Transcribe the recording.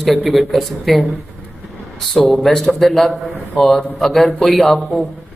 को एक्टिवेट कर सकते हैं। So best of the luck. और अगर कोई आपको